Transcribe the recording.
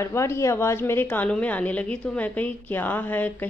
बार बार ये आवाज़ मेरे कानों में आने लगी तो मैं कही क्या है, कहीं।